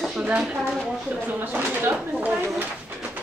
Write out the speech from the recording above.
תודה. תרצו משהו לשתות בינתיים?